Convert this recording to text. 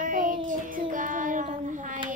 Glory to God on the highest.